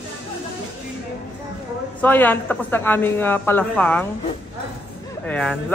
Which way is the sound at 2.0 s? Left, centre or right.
Centre.